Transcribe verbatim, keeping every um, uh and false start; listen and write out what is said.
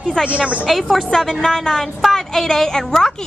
Rocky's I D number is eight four seven nine nine five eight eight, and Rocky